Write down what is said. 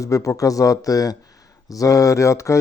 Би показати зарядка.